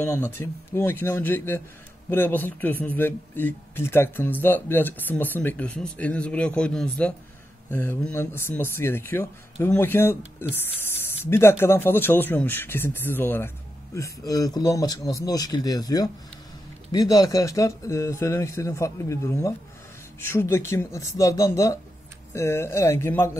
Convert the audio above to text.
Onu anlatayım. Bu makine öncelikle buraya basılı tutuyorsunuz ve ilk pil taktığınızda birazcık ısınmasını bekliyorsunuz. Elinizi buraya koyduğunuzda bunların ısınması gerekiyor. Ve bu makine bir dakikadan fazla çalışmıyormuş kesintisiz olarak. Kullanım açıklamasında o şekilde yazıyor. Bir de arkadaşlar söylemek istediğim farklı bir durum var. Şuradaki mıknatıslardan da herhangi magnet